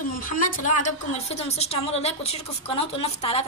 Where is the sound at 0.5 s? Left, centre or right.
Left.